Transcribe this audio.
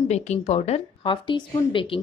Baking powder, half teaspoon baking.